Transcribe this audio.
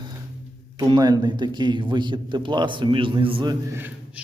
Тунельний такий вихід тепла, суміжний з